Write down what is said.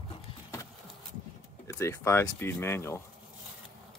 It's a 5-speed manual.